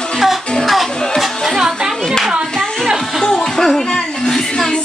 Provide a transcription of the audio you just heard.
Ano? Tangina mo, tangina mo. Putang ina, lakas ng